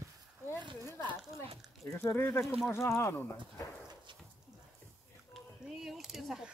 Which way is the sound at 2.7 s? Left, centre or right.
Left.